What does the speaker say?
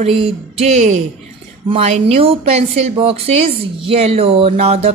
Day. My new pencil box is yellow. Now the